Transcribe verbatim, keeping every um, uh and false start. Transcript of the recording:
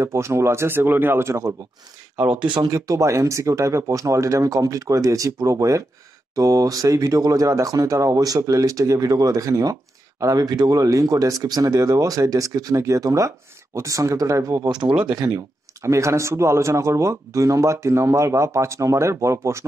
প্রশ্নগুলো আছে সেগুলো নিয়ে আলোচনা করব। আর অতি সংক্ষিপ্ত বা এমসিকিউ টাইপের প্রশ্ন অলরেডি আমি কমপ্লিট করে দিয়েছি পুরো বইয়ের। তো সেই ভিডিওগুলো যারা দেখোনি তারা অবশ্যই প্লেলিস্টে গিয়ে ভিডিওগুলো দেখে নিও। আর আমি ভিডিওগুলো লিঙ্কও ডেসক্রিপশনে দিয়ে দেবো, সেই ডেসক্রিপশনে গিয়ে তোমরা অতি সংক্ষিপ্ত টাইপের প্রশ্নগুলো দেখে নিও। আমি এখানে শুধু আলোচনা করব দুই নম্বর, তিন নম্বর বা পাঁচ নম্বরের বড় প্রশ্ন।